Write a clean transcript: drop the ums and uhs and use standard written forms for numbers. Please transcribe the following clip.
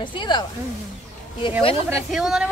Ofrecida, va. Y después un ofrecido no le